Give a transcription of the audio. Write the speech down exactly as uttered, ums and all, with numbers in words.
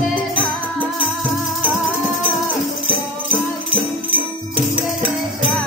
না।